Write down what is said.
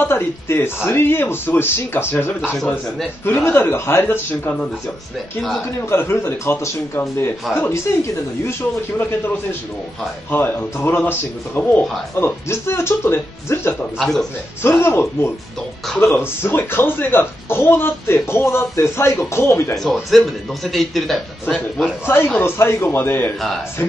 あたりって 3A もすごい進化し始めた瞬間ですよね。フルメタルが流行り出す瞬間なんですよ。金属リムからフルメタルに変わった瞬間で、でも2009年の優勝の木村健太郎選手の、はい、ダブルナッシングとかも、実際はちょっとねずれちゃったんですけど、それでももうだからすごい完成がこうなってこうなって最後こうみたいな。そう、全部ね乗せていってるタイプだったね。もう最後の最後まで攻